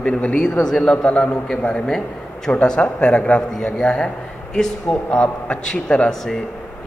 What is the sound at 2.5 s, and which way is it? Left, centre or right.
Speech, centre.